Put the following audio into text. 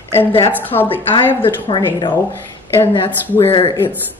And that's called the eye of the tornado, and that's where it's